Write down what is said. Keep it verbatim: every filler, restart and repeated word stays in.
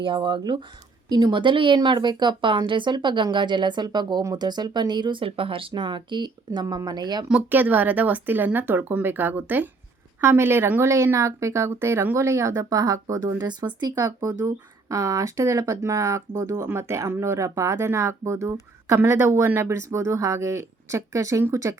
ಯಾವಾಗಲೂ. ಇನ್ನು ಮೊದಲು ಏನು ಮಾಡಬೇಕಪ್ಪ ಅಂದರೆ, ಸ್ವಲ್ಪ ಗಂಗಾಜಲ, ಸ್ವಲ್ಪ ಗೋಮೂತ್ರ, ಸ್ವಲ್ಪ ನೀರು, ಸ್ವಲ್ಪ ಅರಿಶಿನ ಹಾಕಿ ನಮ್ಮ ಮನೆಯ ಮುಖ್ಯ ದ್ವಾರದ ಹೊಸ್ತಿಲನ್ನು ತೊಳ್ಕೊಬೇಕಾಗುತ್ತೆ. ಆಮೇಲೆ ರಂಗೋಲಿಯನ್ನು ಹಾಕಬೇಕಾಗುತ್ತೆ. ರಂಗೋಲಿ ಯಾವುದಪ್ಪ ಹಾಕ್ಬೋದು ಅಂದರೆ, ಸ್ವಸ್ತಿಕ್ ಹಾಕ್ಬೋದು, ಅಷ್ಟದಳ ಪದ್ಮ ಹಾಕ್ಬೋದು, ಮತ್ತು ಅಮ್ಮನವರ ಪಾದನ ಹಾಕ್ಬೋದು, ಕಮಲದ ಹೂವನ್ನು ಬಿಡಿಸ್ಬೋದು, ಹಾಗೆ ಚಕ್ಕ ಶಂಕು ಚಕ್ರ.